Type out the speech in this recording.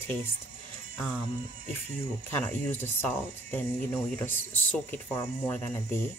Taste. If you cannot use the salt, then you know, you just soak it for more than a day.